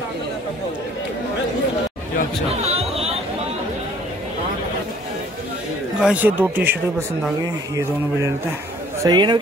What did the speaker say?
अच्छा गाइस ये दो टी शर्ट पसंद आ गई, ये दोनों भी ले लेते हैं। सही है ना?